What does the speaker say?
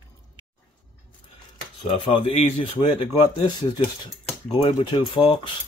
So I found the easiest way to go at this is just go in with two forks.